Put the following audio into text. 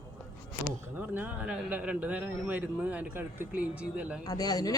നോക്കാന്ന് പറഞ്ഞാൽ രണ്ട് നേരം അതിന് മരുന്ന്, അതിന്റെ കഴുത്ത് ക്ലീൻ ചെയ്ത് എല്ലാം. അതെ, അതിനൊരു.